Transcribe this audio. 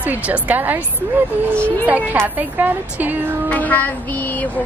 We just got our smoothies at Cafe Gratitude. I have the